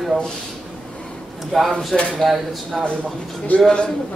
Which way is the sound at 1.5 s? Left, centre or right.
Centre.